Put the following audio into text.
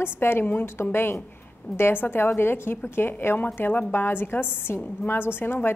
Não espere muito também dessa tela dele aqui, porque é uma tela básica sim, mas você não vai